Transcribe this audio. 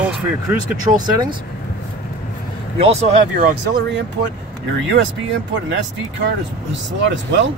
For your cruise control settings. You also have your auxiliary input, your USB input, and SD card slot as well.